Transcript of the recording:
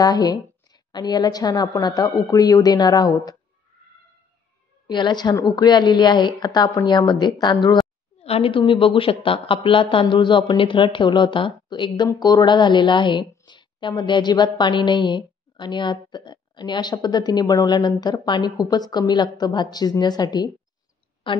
आहे आणि याला छान आपण आता उकळी येऊ देणार आहोत. याला छान उकळी आलेली आहे. आता आपण यामध्ये तांदूळ आणि तुम्ही बघू शकता आपला तांदूळ जो आपण निथळत ठेवला होता तो एकदम कोरडा झालेला आहे, त्यामध्ये अजिबात पाणी नाही आहे. आणि अशा पद्धतीने बनवल्यानंतर पाणी खूपच कमी लागतं भात शिजण्यासाठी. आणि